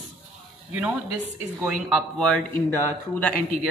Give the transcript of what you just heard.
You know, this is going upward in the through the anterior.